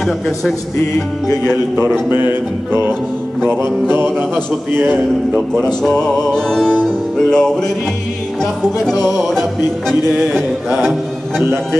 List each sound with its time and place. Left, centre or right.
0.0 s speech: centre
2.0 s music: right
4.7 s music: right
5.8 s music: centre
10.8 s speech: centre